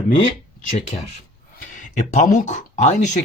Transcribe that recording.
Mi çeker. Pamuk aynı şekilde.